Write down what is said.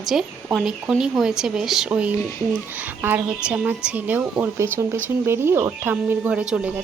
অনেকক্ষণই হয়েছে বেশ ওই। আর হচ্ছে আমার ছেলেও ওর পেছন পেছন বেরিয়ে ওর ঠাম্মির ঘরে চলে গেছে।